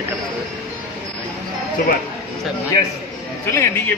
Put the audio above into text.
Super. S, சொல்லுங்க நீங்க.